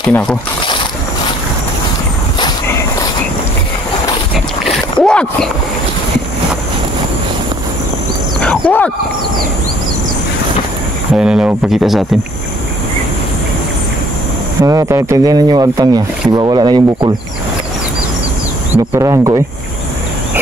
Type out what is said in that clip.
Kinako. Wak! Wak! Ayan na lang pakita sa atin. Ah, tingnan yung agtang niya. Diba wala na yung bukol. Inoperahan ko eh.